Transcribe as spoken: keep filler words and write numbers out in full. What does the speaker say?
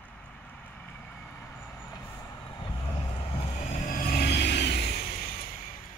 (no speech)